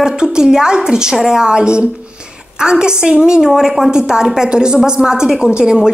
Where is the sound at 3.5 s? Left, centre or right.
Centre.